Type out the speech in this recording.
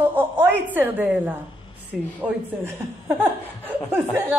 O oizer de ela. Sí, oizer. O sea,